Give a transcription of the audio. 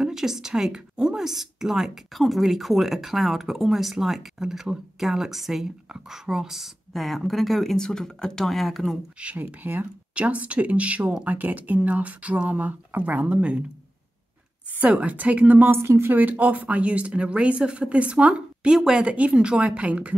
I'm going to just take almost like, can't really call it a cloud, but almost like a little galaxy across there. I'm going to go in sort of a diagonal shape here, just to ensure I get enough drama around the moon. So I've taken the masking fluid off. I used an eraser for this one. Be aware that even dry paint can